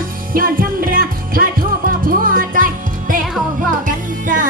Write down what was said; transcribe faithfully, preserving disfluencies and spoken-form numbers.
ย้อนชำระค่าโทษบ่พอใจ แต่เฮาพอกันใจ